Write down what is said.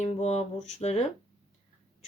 Boğa burçları.